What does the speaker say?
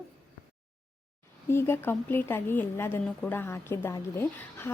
ಈಗ ಕಂಪ್ಲೀಟಾಗಿ ಎಲ್ಲದನ್ನು ಕೂಡ ಹಾಕಿದ್ದಾಗಿದೆ.